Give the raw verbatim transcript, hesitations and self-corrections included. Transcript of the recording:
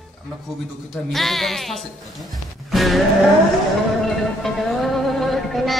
আমরা খুবই দুঃখিত। মিলাদের ব্যবস্থা আছে?